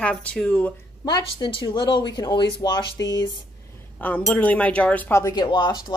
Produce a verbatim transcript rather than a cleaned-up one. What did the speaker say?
Have too much than too little. We can always wash these. Um, literally my jars probably get washed.